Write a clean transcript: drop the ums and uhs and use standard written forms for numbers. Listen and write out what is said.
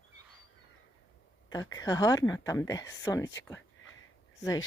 Так гарно там, де сонечко зайшло.